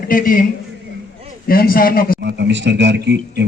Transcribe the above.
Team ఏం sir? మా commissioner గారికి.